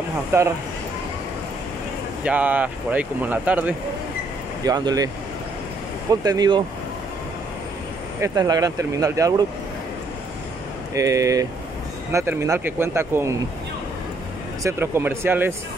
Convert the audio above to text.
Vamos a estar ya por ahí como en la tarde llevándole contenido. Esta es la gran terminal de Albrook, una terminal que cuenta con centros comerciales.